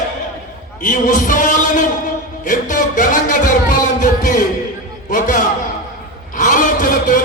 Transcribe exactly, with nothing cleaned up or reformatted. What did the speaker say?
ఈ ఉత్సవాలను ఎంతో ఘనంగా జరపాలని చెప్పి ఒక ఆలోచనతో.